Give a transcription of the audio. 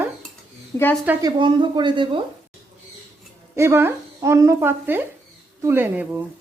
গ্যাসটাকে বন্ধ করে দেব। এবার অন্য পাত্রে তুলে নেব।